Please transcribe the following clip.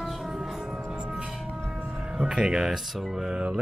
Okay guys, so